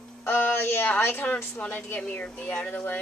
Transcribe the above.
Yeah, I kind of just wanted to get Miror B out of the way.